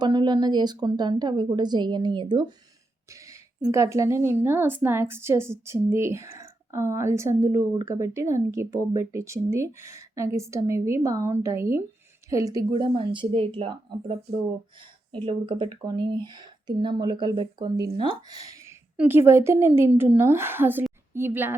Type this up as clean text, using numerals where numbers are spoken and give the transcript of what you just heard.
పనులన్నా చేసుకుంటా అంటే అవి కూడా చెయ్యనీయదు. ఇంకా అట్లనే నిన్న స్నాక్స్ చేసి ఇచ్చింది. అలసందులు ఉడకబెట్టి దానికి పోపు పెట్టించింది. నాకు ఇష్టం, ఇవి బాగుంటాయి, హెల్త్కి కూడా మంచిదే. ఇట్లా అప్పుడప్పుడు ఇట్లా ఉడకబెట్టుకొని తిన్నా, మొలకలు పెట్టుకొని తిన్నా. ఇంక ఇవైతే నేను తింటున్నా. అసలు ఈ వ్లాగ్.